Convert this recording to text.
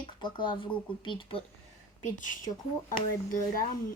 Поклав руку під щоку, але.